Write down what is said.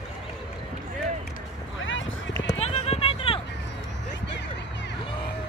Go, go, go, Pedro!